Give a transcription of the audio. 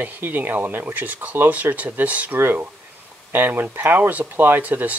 The heating element, which is closer to this screw. And when power is applied to this